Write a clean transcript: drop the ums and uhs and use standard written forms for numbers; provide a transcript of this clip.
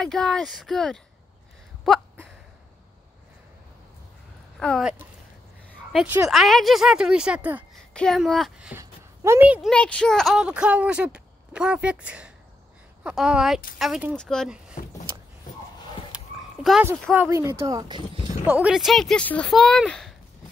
Guys, good. What? Alright. Make sure, I just had to reset the camera. Let me make sure all the colors are perfect. Alright, everything's good. You guys are probably in the dark. But we're going to take this to the farm.